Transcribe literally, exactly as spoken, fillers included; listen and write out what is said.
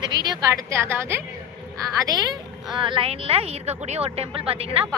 இந்த வீடியோக்கு அடுத்து, அதாவது அதே லைனில் இருக்கக்கூடிய ஒரு டெம்பிள் பார்த்தீங்கன்னா.